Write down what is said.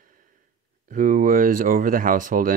who was over the household.